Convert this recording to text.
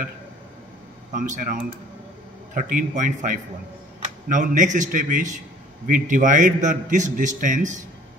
Comes around 13.51. Now next step is we divide this distance.